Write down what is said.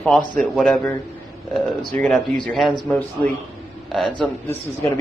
Faucet, whatever. So you're going to have to use your hands mostly. And so this is going to